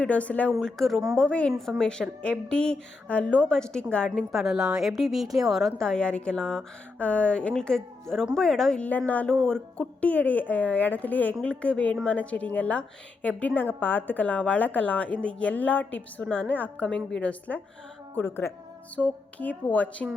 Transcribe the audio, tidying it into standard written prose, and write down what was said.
வீடியோஸில் உங்களுக்கு ரொம்பவே இன்ஃபர்மேஷன், எப்படி low budgeting gardening பண்ணலாம், எப்படி வீட்லேயே உரம் தயாரிக்கலாம், எங்களுக்கு ரொம்ப இடம் இல்லைன்னாலும் ஒரு குட்டி இடத்துலையே எங்களுக்கு வேணுமான செடிங்கெல்லாம் எப்படி நாங்கள் பார்த்துக்கலாம், வளர்க்கலாம், இந்த எல்லா டிப்ஸும் நான் அப்கமிங் வீடியோஸில் கொடுக்குறேன். ஸோ கீப் வாட்சிங்.